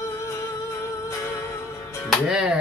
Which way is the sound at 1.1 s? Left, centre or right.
Left.